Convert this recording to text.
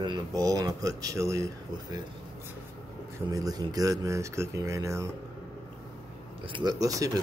In the bowl, and I put chili with it. It's gonna be looking good, man. It's cooking right now. Let's see if it's.